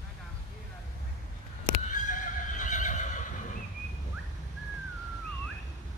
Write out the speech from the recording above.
(no speech)